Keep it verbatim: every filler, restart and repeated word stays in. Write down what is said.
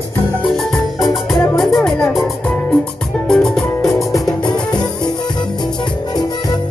Para ponerse a bailar.